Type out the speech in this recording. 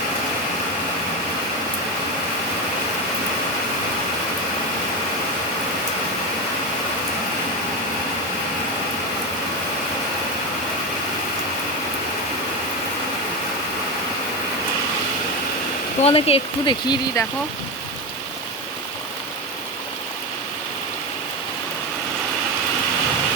তোমাদেরকে একটু দেখিয়ে দিই, দেখো।